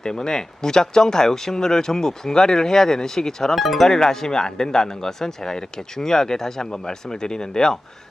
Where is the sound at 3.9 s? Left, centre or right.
Centre.